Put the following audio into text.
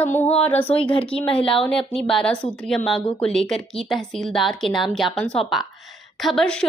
समूह और रसोई घर की महिलाओं ने अपनी 12 सूत्रीय मांगों को लेकर की तहसीलदार के नाम ज्ञापन सौंपा। खबर।